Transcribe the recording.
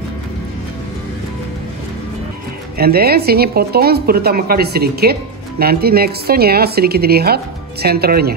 And then sini potong pertama kali sedikit. Nanti nextnya sedikit lihat sentralnya.